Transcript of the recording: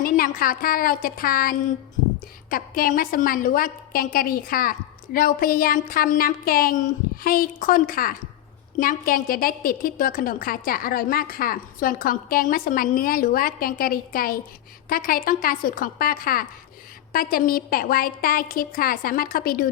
แนะนำค่ะถ้าเราจะทาน กับแกงมัสมั่นหรือว่าแกงกะหรี่ค่ะ เราพยายามทำน้ำแกงให้ข้นค่ะ น้ำแกงจะได้ติดที่ตัวขนมค่ะจะอร่อยมากค่ะ ส่วนของแกงมัสมั่นเนื้อหรือว่าแกงกะหรี่ไก่ ถ้าใครต้องการสูตรของป้าค่ะ ป้าจะมีแปะไว้ใต้คลิปค่ะ สามารถเข้าไปดู